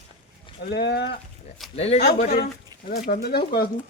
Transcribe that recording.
એટલે લઈ લેજો બટી. અરે તને શું કહું છું?